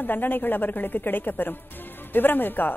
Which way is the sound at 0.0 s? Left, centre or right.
Left.